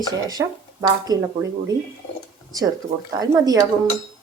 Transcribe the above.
ശേഷം ബാക്കിയുള്ള പുളി കൂടി ചേർത്ത് കൊടുത്താൽ മതിയാകും.